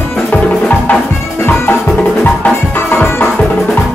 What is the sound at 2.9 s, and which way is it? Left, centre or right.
Music, left.